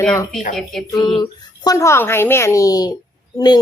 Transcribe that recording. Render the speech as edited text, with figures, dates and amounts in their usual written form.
แม่น 4774 คนท้องให้แม่นี่